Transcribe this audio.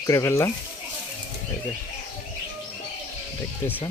করে ফেললাম। এই যে দেখতেছেন।